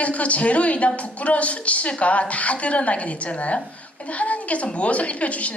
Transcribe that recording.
그래서 그 죄로 인한 부끄러운 수치가 다 드러나게 됐잖아요. 근데 하나님께서 무엇을 입혀주시는